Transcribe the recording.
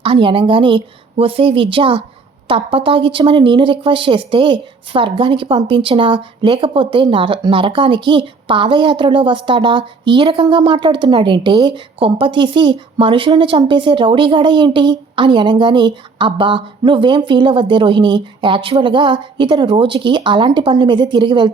అని అనగానే, ఒసే విద్య, తప్ప తాగిచ్చమని నేను రిక్వెస్ట్ చేస్తే స్వర్గానికి పంపించనా లేకపోతే నరకానికి పాదయాత్రలో వస్తాడా? ఈ రకంగా మాట్లాడుతున్నాడేంటే? కొంప తీసి మనుషులను చంపేసే రౌడీగాడ ఏంటి అని అనగానే, అబ్బా నువ్వేం ఫీల్ అవ్వద్దే రోహిణి, యాక్చువల్గా ఇతను రోజుకి అలాంటి పనుల మీదే తిరిగి వెళ్తాడు.